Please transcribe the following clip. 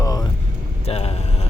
ก็จะ